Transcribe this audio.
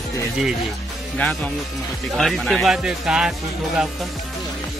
जी जी। गाना तो हम लोग मतलब और इसके बाद कहाँ शूट होगा आपका?